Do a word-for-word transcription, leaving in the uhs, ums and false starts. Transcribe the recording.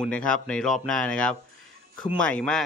นะครับในรอบหน้านะครับ คือใหม่มาก